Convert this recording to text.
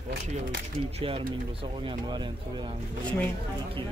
Boshiga 3000, 3,5 ming bo'lsa, qolgan variant qilib beramiz. 3000. 2 yil.